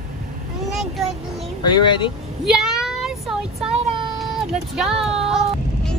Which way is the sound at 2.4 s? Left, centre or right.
Centre.